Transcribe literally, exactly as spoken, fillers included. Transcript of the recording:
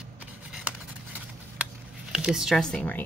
distressing right